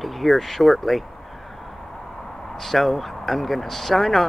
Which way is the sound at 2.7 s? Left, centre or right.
Centre.